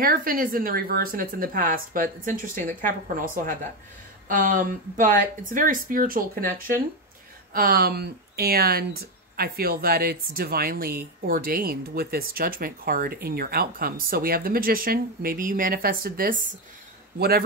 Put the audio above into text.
Hierophant is in the reverse and it's in the past, but it's interesting that Capricorn also had that. But it's a very spiritual connection. And I feel that it's divinely ordained with this Judgment card in your outcome. So we have the Magician. Maybe you manifested this. Whatever.